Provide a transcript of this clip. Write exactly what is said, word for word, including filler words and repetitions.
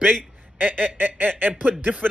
Bait and, and, and, and put different.